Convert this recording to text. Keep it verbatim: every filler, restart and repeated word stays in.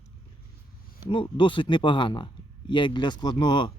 Ну, досить непогано, як для складного.